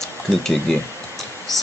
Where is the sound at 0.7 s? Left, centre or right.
Centre.